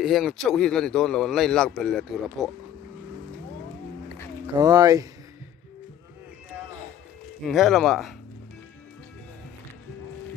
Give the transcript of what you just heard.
Heng chauh hi la ni dawn lo, an la in lak belh leh turah pawh ka ngai. He lamah.